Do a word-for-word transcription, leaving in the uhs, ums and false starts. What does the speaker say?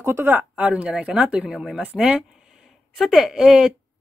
ことがあるんじゃないかなというふうに思いますね。さて、えー、っ